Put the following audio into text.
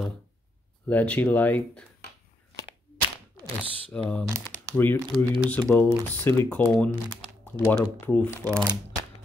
Ledgy light is reusable silicone waterproof.